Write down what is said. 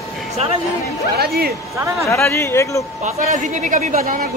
सारा जी, सारा जी, सारा जी एक लुक। पापाराजी पे भी कभी बजाना।